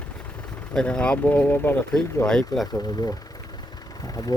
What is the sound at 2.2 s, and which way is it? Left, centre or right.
Speech, centre.